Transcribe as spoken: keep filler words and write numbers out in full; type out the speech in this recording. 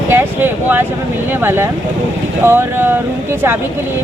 Cash है वो आज हमें मिलने वाला है और रूम की चाबी के लिए।